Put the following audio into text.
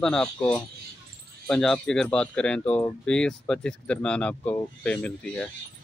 आपको पंजाब की अगर बात करें तो 20-25 के दरमियान आपको पे मिलती है।